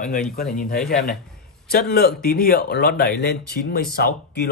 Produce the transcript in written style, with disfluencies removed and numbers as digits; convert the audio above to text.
Mọi người có thể nhìn thấy cho em này, chất lượng tín hiệu nó đẩy lên 96